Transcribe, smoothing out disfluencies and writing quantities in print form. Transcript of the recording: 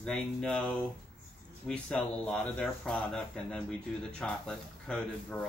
They know we sell a lot of their product, and then we do the chocolate coated